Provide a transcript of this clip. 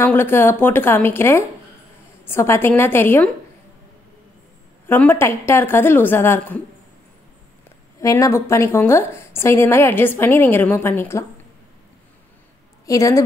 நான் உங்களுக்கு போட்டு காமிக்கிறேன். ஸோ பார்த்தீங்கன்னா தெரியும், ரொம்ப டைட்டாக இருக்காது, லூஸாக தான் இருக்கும். வேணால் புக் பண்ணிக்கோங்க. ஸோ இதே மாதிரி அட்ஜஸ்ட் பண்ணி நீங்கள் ரிமூவ் பண்ணிக்கலாம். இது வந்து.